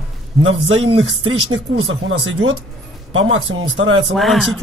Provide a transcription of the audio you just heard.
На взаимных встречных курсах у нас идет. По максимуму старается наносить.